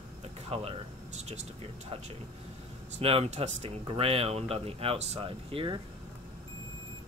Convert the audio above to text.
the color. It's just if you're touching. So now I'm testing ground on the outside here.